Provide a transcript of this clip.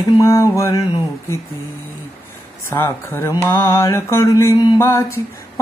महिमा वर्णू किती, साखर माळ कडुलिंबाची.